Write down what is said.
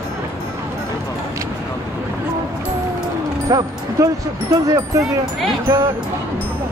자, 붙어주세요, 붙어주세요. 자.